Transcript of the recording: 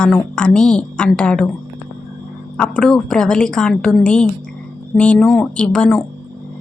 అని అంటాడు. అప్పుడు ప్రవళిక అంటుంది, నేను ఇవ్వను.